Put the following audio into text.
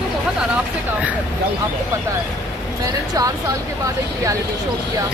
बहुत आराम से काम करती हूँ, आपको पता है। मैंने 4 साल के बाद एक रियलिटी शो किया।